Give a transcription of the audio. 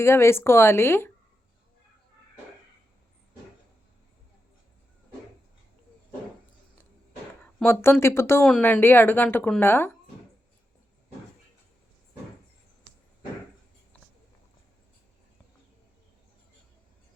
వేసుకోవాలి. మొత్తం తిప్పుతూ ఉండండి అడుగంటకుండా.